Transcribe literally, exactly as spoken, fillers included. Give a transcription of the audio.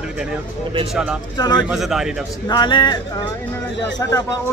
भी देने इंशाअल्लाह। चलो मजेदार ही लफ्ज़। नाले इन्होंने जो सेटअप।